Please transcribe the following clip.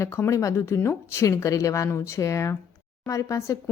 ખમણીમાં દૂધીનું છીણ કરી લેવાનું છે. મારી પાસે.